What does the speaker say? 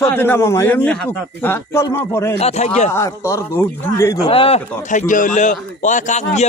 না মামা, এমনি কলমা পড়ে। থাক। আর তোর দূরেই ধর। থাক হইলো ও কাক বিয়ে।